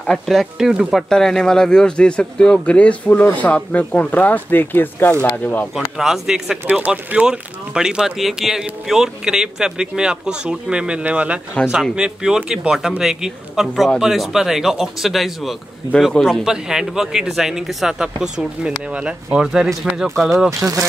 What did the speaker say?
Attractive दुपट्टा रहने वाला viewers देख सकते हो, ग्रेसफुल और साथ में कॉन्ट्रास्ट देखिए इसका लाजवाब। कॉन्ट्रास्ट देख सकते हो। और प्योर, बड़ी बात यह है कि ये pure crepe fabric में आपको सूट में मिलने वाला है। साथ में प्योर की बॉटम रहेगी और प्रॉपर इस पर रहेगा oxidise work, proper hand work की डिजाइनिंग के साथ आपको सूट मिलने वाला है। और सर इसमें जो कलर ऑप्शंस।